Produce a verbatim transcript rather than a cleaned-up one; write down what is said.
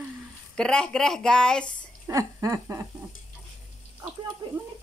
Gereh-gereh guys. Api-api menit.